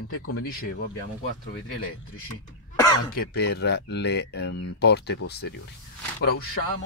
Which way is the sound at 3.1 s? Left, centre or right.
Left.